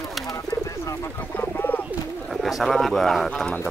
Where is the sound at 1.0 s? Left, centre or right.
Left.